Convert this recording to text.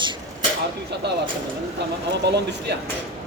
Artı 3 hata var kırmızının, tamam ama balon düştü ya.